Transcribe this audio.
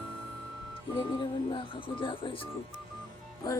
Tingnan niyo naman mga kakudakers ko. Para